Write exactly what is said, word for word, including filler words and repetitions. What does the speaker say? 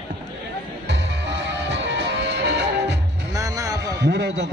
మూడవ జత.